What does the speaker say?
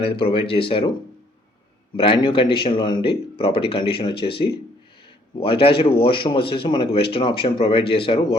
అనేది ప్రొవైడ్ చేశారు. Brand new కండిషన్లో అండి ప్రాపర్టీ కండిషన్ వచ్చేసి. అటాచ్డ్ వాష్రూమ్ వచ్చేసి మనకు western option provide చేశారు.